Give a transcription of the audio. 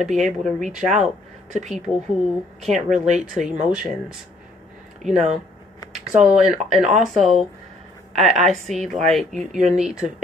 Be able to reach out to people who can't relate to emotions, you know. So, and also I see like your need to